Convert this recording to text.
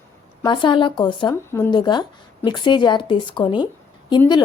మసాలా కోసం ముందుగా mixie jar తీసుకొని ఇందులో